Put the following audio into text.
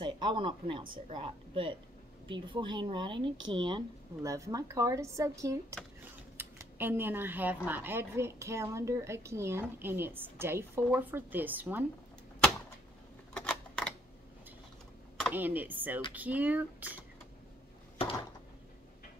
I will not pronounce it right, but beautiful handwriting again. Love my card, it's so cute. And then I have my advent calendar again, and it's day 4 for this one. And it's so cute.